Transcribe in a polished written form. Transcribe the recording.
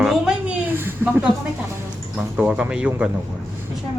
หนูไม่มีบางตัวก็ไม่จับอะ บางตัวก็ไม่ยุ่งกับหนู ใช่ไหม